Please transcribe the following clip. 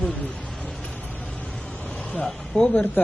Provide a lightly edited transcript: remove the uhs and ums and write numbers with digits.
Так, повертаємо.